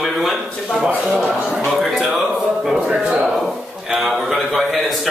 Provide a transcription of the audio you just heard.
Everyone. Boker Tov. Boker Tov. We're going to go ahead and start.